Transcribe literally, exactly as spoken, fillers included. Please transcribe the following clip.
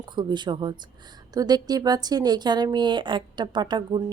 খুবই সহজ। তো দেখতেই পাচ্ছেন এখানে আমি একটা পাটা গুড়।